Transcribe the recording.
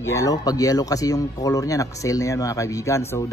Yellow. Pag yellow kasi yung color niya, naka-sale na yan mga kaibigan. So